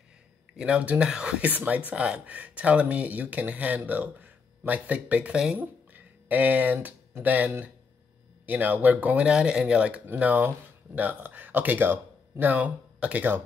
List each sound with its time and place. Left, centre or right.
0.6 s speech: centre
5.6 s speech: right